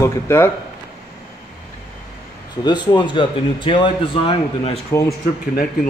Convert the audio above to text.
Look at that. So this one's got the new taillight design with the nice chrome strip connecting